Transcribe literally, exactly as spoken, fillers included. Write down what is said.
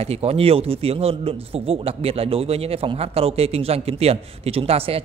Thì có nhiều thứ tiếng hơn phục vụ, đặc biệt là đối với những cái phòng hát karaoke kinh doanh kiếm tiền thì chúng ta sẽ.